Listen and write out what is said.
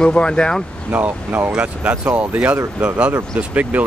Move on down? No, that's all. This big building.